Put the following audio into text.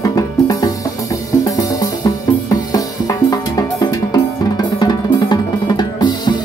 (no speech)